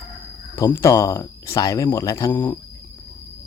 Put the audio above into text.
ผมต่อสายไว้หมดแล้วทั้ง